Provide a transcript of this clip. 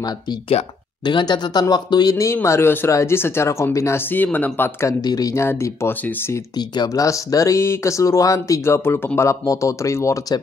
53. Dengan catatan waktu ini, Mario Suryo Aji secara kombinasi menempatkan dirinya di posisi 13 dari keseluruhan 30 pembalap Moto3 World.